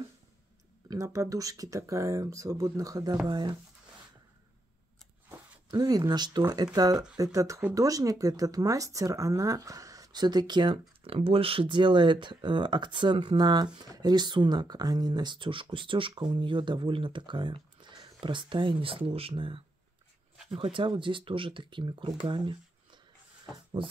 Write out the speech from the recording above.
На подушке такая свободно-ходовая. Ну, видно, что этот художник, этот мастер, она все-таки больше делает акцент на рисунок, а не на стежку. Стежка у нее довольно такая простая, несложная. Ну, хотя вот здесь тоже такими кругами. Вот.